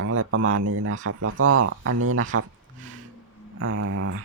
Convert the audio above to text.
อะไรประมาณนี้นะครับ แล้วก็อันนี้นะครับ